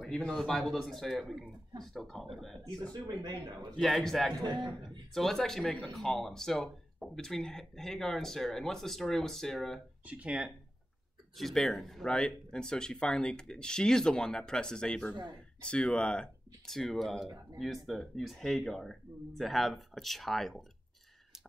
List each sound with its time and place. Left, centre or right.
0.3 s speech: centre
2.9 s speech: right
3.7 s speech: centre
4.5 s a man's voice: right
5.1 s speech: centre
10.0 s speech: centre
11.3 s speech: centre